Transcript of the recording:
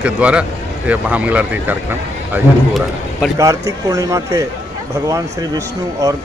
के द्वारा ये महामंगलारती कार्यक्रम आयोजित हो रहा है। कार्तिक पूर्णिमा के भगवान श्री विष्णु और